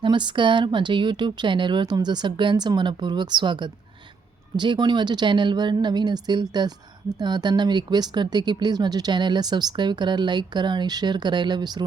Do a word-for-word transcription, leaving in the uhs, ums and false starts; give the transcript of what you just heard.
नमस्कार, माझ्या यूट्यूब चॅनलवर तुमचं सगळ्यांचं मनपूर्वक स्वागत. जे कोणी माझ्या चॅनलवर नवीन असतील त्या त्यांना मी रिक्वेस्ट करते की प्लीज माझ्या चॅनलला सबस्क्राईब करा, लाईक करा आणि शेअर करायला विसरू.